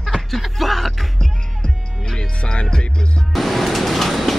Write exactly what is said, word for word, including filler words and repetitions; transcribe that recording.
Fuck! You need to sign the papers.